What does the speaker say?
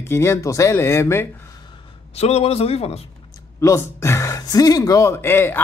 500 LM son unos buenos audífonos. Los Simgot EA